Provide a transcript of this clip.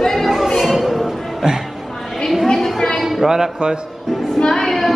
In the frame. Right up close. Smile.